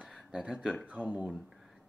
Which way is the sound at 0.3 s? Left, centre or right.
Centre.